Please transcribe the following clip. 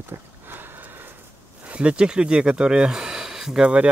Для тех людей, которые говорят,